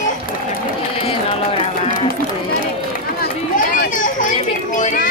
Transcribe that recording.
No lo grabaste.